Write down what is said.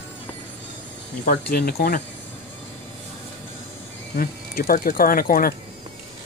You parked it in the corner. Did you park your car in a corner?